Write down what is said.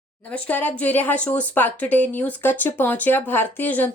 નમસ્કાર, આપ જોઈ રહ્યા છો spark today news. Kutch પહોંચ્યા ભારતીય જનતા.